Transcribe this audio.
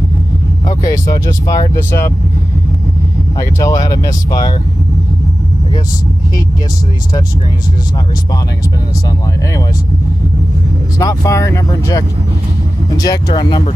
Okay, so I just fired this up. I could tell I had a misfire. I guess heat gets to these touchscreens because it's not responding. It's been in the sunlight. Anyways, it's not firing number injector on number